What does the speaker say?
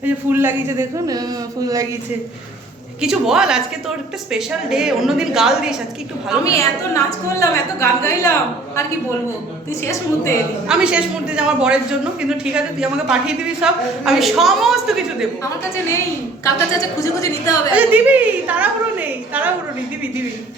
এই যে ফুল লাগিয়েছে দেখুন, ফুল লাগিয়েছে। কিছু বল, আজকে তোর একটা স্পেশাল ডে, অন্যদিন গাল দিস, আজকে একটু ভালো। আমি এত নাচ করলাম, এত গান গাইলাম, আর কি বলবো, তুই শেষ মুহূর্তে এলি। আমি শেষ মুহূর্তে যে আমার বরের জন্য, কিন্তু ঠিক আছে, তুই আমাকে পাঠিয়ে দিবি সব, আমি সমস্ত কিছু দেবো। আমার কাছে নেই, কার কাছে আছে খুঁজে খুঁজে নিতে হবে। আচ্ছা দিবি, তাড়াহুড়ো নেই, তাড়াহুড়ো নেই, দিবি দিবি।